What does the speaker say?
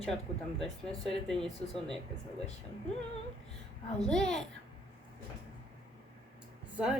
Початку там десь на середині сезону, я казала, що. Але за